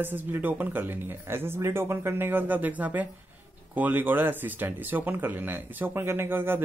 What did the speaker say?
Accessibility open कर लेनी है। एक्सेसिबिलिटी ओपन करने के बाद आप देख सकते हैं यहाँ पे call recorder assistant, इसे ओपन कर लेना है। इसे ओपन करने के बाद आप